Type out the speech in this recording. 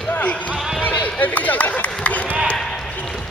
哎，别讲。